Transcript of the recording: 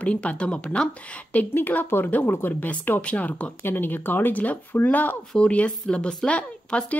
அப்படின்னு பார்த்தோம் அப்படின்னா டெக்னிக்கலாக போகிறது உங்களுக்கு ஒரு பெஸ்ட் ஆப்ஷனாக இருக்கும். ஏன்னா நீங்கள் காலேஜில் ஃபுல்லாக 4 இயர்ஸ் சிலபஸில் ஃபஸ்ட் இயர்.